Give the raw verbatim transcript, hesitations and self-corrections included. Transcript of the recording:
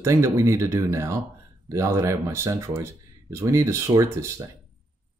The thing that we need to do now, now that I have my centroids, is we need to sort this thing.